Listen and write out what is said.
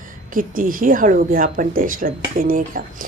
कितीही हळू घ्या, पण ते श्रद्धेने घ्या.